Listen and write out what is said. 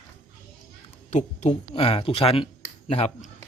ทุกชั้นนะครับ